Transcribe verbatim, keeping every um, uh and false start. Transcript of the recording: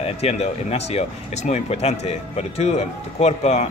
Entiendo, gimnasio es muy importante para tú, tu cuerpo.